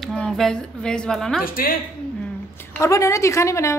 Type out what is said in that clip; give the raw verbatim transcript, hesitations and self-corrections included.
हाँ, veg veg वाला ना। टेस्टी। और वो उन्होंने तीखा नहीं बनाया।